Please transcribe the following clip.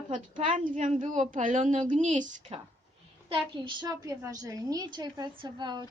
Pod Panwią było palone ogniska. W takiej szopie warzelniczej pracowało.